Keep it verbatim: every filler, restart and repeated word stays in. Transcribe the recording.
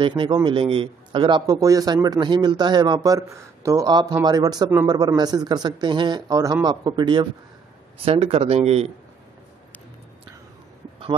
देखने को मिलेंगे। अगर आपको कोई असाइनमेंट नहीं मिलता है वहाँ पर तो आप हमारे व्हाट्सएप नंबर पर मैसेज कर सकते हैं और हम आपको P D F send कर देंगे।